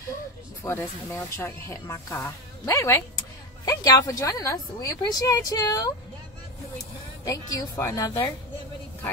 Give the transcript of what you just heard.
Before this mail truck hit my car. But anyway, thank y'all for joining us. We appreciate you. Thank you for another car.